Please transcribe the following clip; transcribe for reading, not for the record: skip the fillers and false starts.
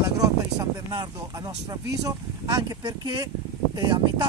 La grotta di San Bernardo a nostro avviso, anche perché a metà